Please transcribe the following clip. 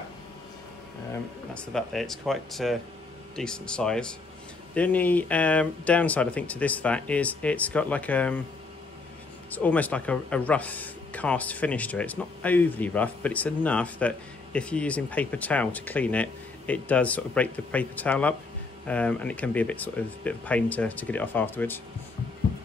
That's the vat there. It's quite a decent size. The only downside I think to this vat is it's got like it's almost like a rough cast finish to it. It's not overly rough, but it's enough that if you're using paper towel to clean it, it does sort of break the paper towel up, and it can be a bit of a pain to get it off afterwards.